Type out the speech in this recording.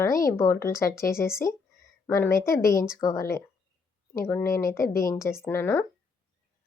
ఈ బోల్టులు సెట్ చేసేసి మనమైతే బిగించుకోవాలి. ఇప్పుడు నేనైతే బిగించేస్తున్నాను.